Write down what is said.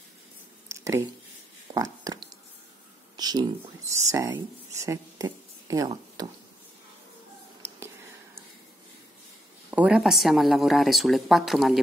3, 4, 5, 6, 7 e 8. Ora passiamo a lavorare sulle 4 maglie.